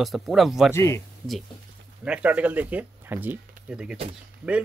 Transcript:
दोस्तों, पूरा वर्क है जी। नेक्स्ट आर्टिकल देखिए। हाँ जी, ये देखिए चीज।